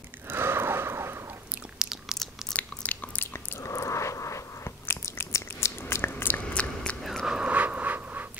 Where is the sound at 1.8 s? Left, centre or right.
Centre.